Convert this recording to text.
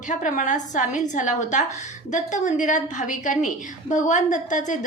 मोठ्या प्रमाणात सामील झाला होता. दत्त मंदिरात भाविकांनी भगवान दत्ताचे.